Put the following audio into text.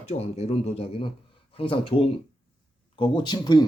그러니까 이런 도자기는 항상 좋은 거고 진품이.